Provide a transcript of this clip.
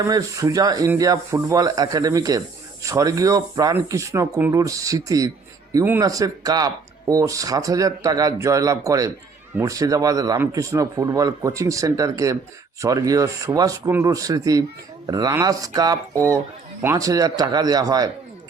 সুজা India football একাডেমিকে স্বর্গীয় প্রাণকৃষ্ণ কুণ্ডুর স্মৃতি ইউনাসের cup ও 7,000 টাকা জয়লাভ করে। মুর্শিদাবাদ রামকৃষ্ণ ফুটবল কোচিং সেন্টারকে স্বর্গীয় সুভাষ কুণ্ডুর স্মৃতি রানার্স কাপ ও 5,000 টাকা দেওয়া হয়।